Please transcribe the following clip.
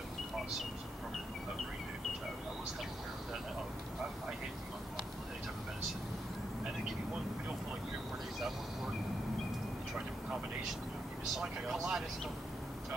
Cause some permanent brain damage. I was kind of aware of that. I hate on any type of medicine. And they give you one pill for like 3 or 4 days, that wouldn't work. They try different combinations, give you something Like a else. kaleidoscope.